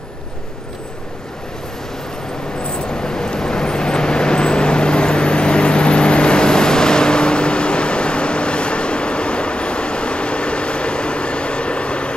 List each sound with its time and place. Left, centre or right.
2.9 s vehicle: left